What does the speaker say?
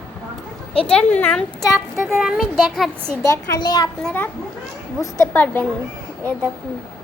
এটার নামটা আপনাদের আমি দেখাচ্ছি, দেখালে আপনারা বুঝতে পারবেন। এ দেখুন।